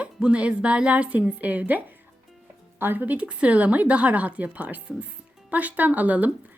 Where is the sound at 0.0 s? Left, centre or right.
Right.